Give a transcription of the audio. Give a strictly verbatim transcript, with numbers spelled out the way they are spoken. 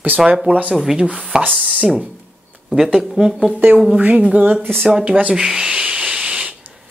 O pessoal ia pular seu vídeo facinho. Podia ter um conteúdo gigante se eu tivesse.